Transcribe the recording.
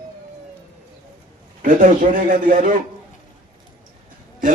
పెద్దలు సోనియా గాంధీ గారు.